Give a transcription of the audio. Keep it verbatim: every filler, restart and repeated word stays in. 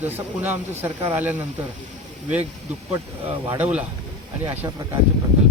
जसं पुन्हा आमचं सरकार आल्यानंतर वेग दुप्पट अ, वाढवला आणि अशा प्रकारचे प्रकल्प.